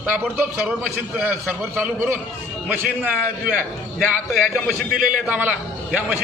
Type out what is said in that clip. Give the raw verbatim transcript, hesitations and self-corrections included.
ताबडतोब server machine server चालू करून मशीन ज्या आता ह्या ज्या मशीन दिलेल्या आहेत आम्हाला, ह्या मशीन.